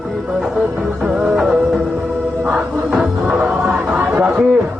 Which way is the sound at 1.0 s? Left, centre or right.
Centre.